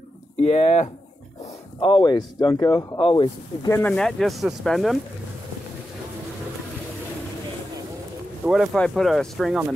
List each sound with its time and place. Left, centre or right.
0.4 s speech: left; by 4.9 s centre
8.5 s speech: centre